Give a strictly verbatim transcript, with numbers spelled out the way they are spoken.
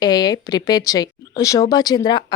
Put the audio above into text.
AI prepare చేయి. శోభాచంద్ర.